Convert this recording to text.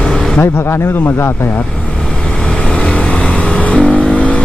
भाई भगाने में तो मज़ा आता है यार।